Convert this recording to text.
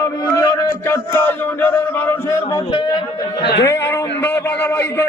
ইউনিয়নের চারটা ইউনিয়নের মানুষের মধ্যে যে আনন্দ ভাগাভাগি।